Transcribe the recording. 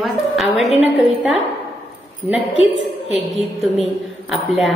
आवडली ना कविता? नक्कीच हे गीत तुम्ही आपल्या.